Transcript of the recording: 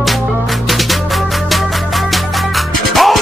(no speech)